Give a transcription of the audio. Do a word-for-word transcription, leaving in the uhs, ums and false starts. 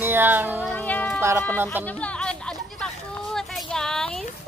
Yang para penonton. Adam, Adam takut ya guys.